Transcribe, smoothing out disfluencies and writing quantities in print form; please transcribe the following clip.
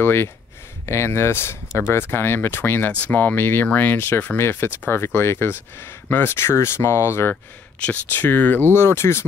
And this, they're both kind of in between that small medium range, so for me it fits perfectly because most true smalls are just a little too small.